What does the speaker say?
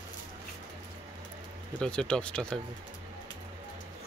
এটা হচ্ছে টপসটা থাকবে।